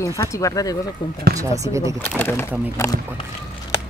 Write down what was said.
Infatti guardate cosa ho comprato. Cioè, si vede che frequenta me comunque.